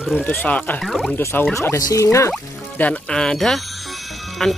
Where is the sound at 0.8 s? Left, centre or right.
Centre.